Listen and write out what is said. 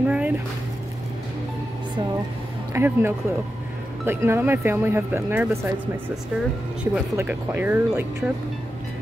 Ride. So I have no clue. Like, none of my family have been there besides my sister. She went for like a choir like trip.